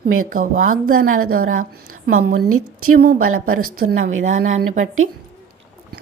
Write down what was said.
మీ యొక్క వాగ్దానాల ద్వారా మమ్ము నిత్యము బలపరుస్తున్న విధానాన్ని బట్టి.